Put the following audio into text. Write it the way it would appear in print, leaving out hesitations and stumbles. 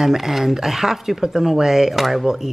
And I have to put them away or I will eat.